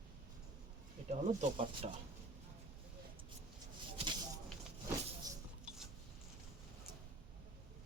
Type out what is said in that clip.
এটা হলো দোপাট্টা।